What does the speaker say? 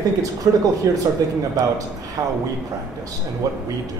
I think it's critical here to start thinking about how we practice and what we do.